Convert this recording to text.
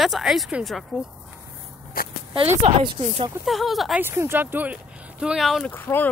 That's an ice cream truck, fool. That is an ice cream truck. What the hell is an ice cream truck doing out in the corona?